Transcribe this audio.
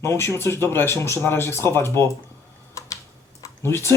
No musimy coś. Dobra, ja się muszę na razie schować, bo. No i co?